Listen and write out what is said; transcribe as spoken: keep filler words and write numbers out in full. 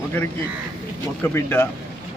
ఒకరికి ఒక్క బిడ్డ.